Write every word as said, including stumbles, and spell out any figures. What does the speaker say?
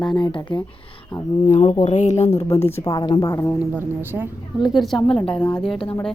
പാടാനായിട്ടൊക്കെ. അപ്പം ഞങ്ങൾ കുറേ എല്ലാം നിർബന്ധിച്ച് പാടണം പാടണമെന്നും പറഞ്ഞ്. പക്ഷേ പുള്ളിക്കൊരു ചമ്മലുണ്ടായിരുന്നു. ആദ്യമായിട്ട് നമ്മുടെ.